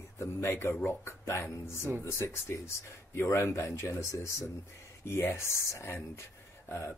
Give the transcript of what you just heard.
The mega rock bands of the 60s, your own band Genesis and Yes and